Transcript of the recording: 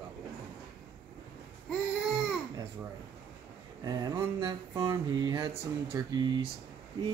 That's right. And on that farm he had some turkeys. He